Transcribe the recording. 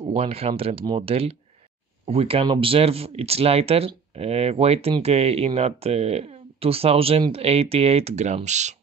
100 model. We can observe it's lighter, weighing in at 2088 grams.